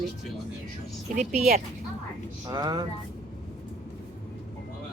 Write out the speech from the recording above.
ఇది పియర్.